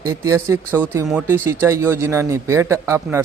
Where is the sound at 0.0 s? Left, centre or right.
Centre.